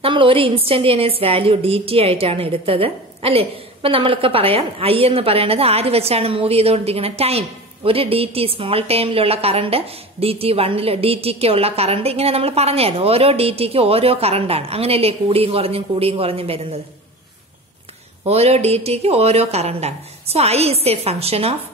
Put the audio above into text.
നമ്മൾ ഒരു instantaneous value dt ആയിട്ടാണ് എടുത്തത്, അല്ലേ? അപ്പൊ നമ്മളൊക്കെ പറയാം, ഐ എന്ന് പറയുന്നത് ആര് വെച്ചാണ് മൂവ് ചെയ്തുകൊണ്ടിരിക്കുന്നത്? ടൈം. ഒരു dt small ടൈമിലുള്ള current, dt വണ്ണിൽ ഡിടിക്കുള്ള കറണ്ട്, ഇങ്ങനെ നമ്മൾ പറഞ്ഞായിരുന്നു. ഓരോ ഡിടിക്ക് ഓരോ കറണ്ടാണ്. അങ്ങനെയല്ലേ കൂടിയും കുറഞ്ഞും കൂടിയും കുറഞ്ഞും വരുന്നത്? ഓരോ ഡിടിക്ക് ഓരോ കറണ്ടാണ്. So I is a function of